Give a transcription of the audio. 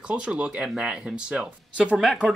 Closer look at Matt himself. So for Matt Cardona,